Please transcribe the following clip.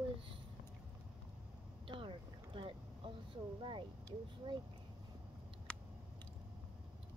Was dark, but also light. It was like.